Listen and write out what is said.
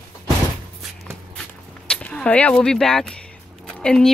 Oh yeah, we'll be back in